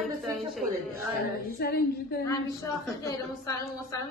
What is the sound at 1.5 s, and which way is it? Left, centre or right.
Female singing, left.